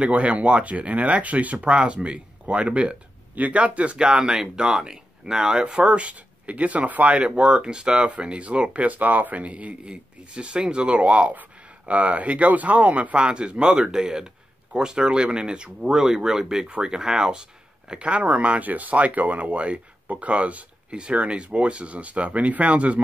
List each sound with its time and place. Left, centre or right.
0.0 s speech: right
4.1 s speech: centre
5.8 s speech: right
8.7 s speech: right
13.1 s speech: right